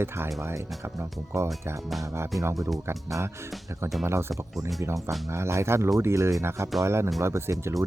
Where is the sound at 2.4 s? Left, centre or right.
Right.